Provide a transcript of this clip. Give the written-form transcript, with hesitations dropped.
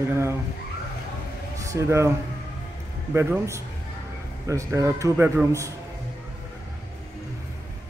We're gonna see the bedrooms. There are two bedrooms.